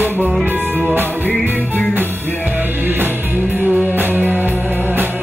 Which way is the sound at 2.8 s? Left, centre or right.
Right.